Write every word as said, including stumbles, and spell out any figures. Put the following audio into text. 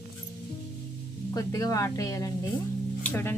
కొద్దిగా వాటర్ వేయాలండి. చూడండి.